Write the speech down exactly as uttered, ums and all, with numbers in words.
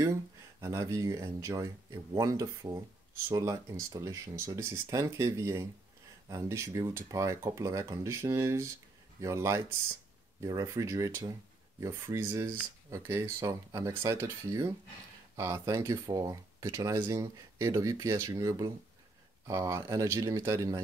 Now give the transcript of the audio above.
And have you enjoy a wonderful solar installation. So this is ten K V A, and this should be able to power a couple of air conditioners, your lights, your refrigerator, your freezers. Okay, so I'm excited for you. Uh, thank you for patronizing A W P S Renewable uh, Energy Limited in Nigeria.